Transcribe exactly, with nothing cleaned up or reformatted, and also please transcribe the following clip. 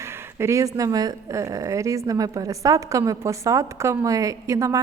Різними, різними пересадками, посадками. І на мене.